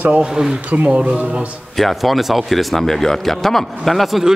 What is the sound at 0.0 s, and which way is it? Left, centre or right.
Speech, right.